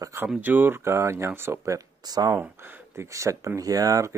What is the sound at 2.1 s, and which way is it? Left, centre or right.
Speech, right.